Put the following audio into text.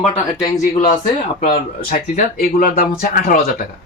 Tank যেগুলো আছে আপনার 60 লিটার, এগুলোর দাম হচ্ছে 18,000 টাকা।